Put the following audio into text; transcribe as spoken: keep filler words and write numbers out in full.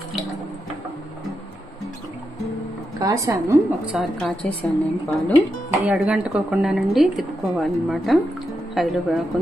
కాసాను, ఒకసారి కాచేసాను నేను పాలు. ఇది అడుగంటుకోకుండానండి తిప్పుకోవాలన్నమాట. హైలో.